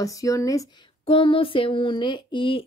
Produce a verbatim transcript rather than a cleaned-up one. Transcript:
Cómo se une y.